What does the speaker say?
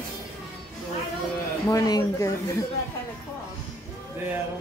Morning, good.